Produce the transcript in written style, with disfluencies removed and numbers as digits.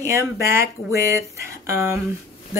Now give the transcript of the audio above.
I am back with the